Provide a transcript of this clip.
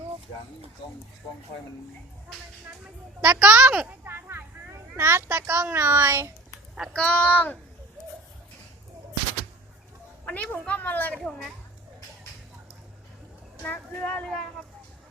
ยังกล้องค่อยมัน ตากล้อง นะตากล้องหน่อยตากล้อง วันนี้ผมก็มาลอยกระทงนะ นะเรือนะครับ